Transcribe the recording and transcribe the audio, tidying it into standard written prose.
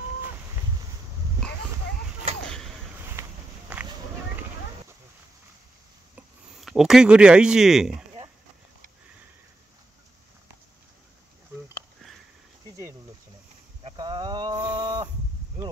오케이, 그리 아니지. TJ 룰로 치네. 약간. 이건.